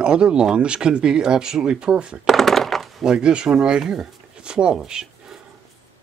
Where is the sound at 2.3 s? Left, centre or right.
Centre.